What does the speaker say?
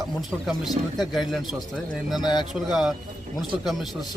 Municipal కమిషనర్కే guide lines వస్తాయి. నేను నిన్న యాక్చువల్గా మున్సిపల్ కమిషనర్స్.